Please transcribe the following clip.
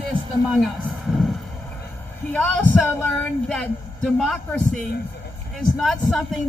Exist among us. He also learned that democracy is not something